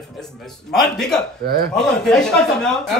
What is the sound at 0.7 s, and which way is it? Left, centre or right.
A man's voice, centre.